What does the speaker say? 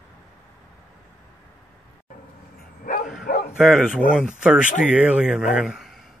That is one thirsty alien, man.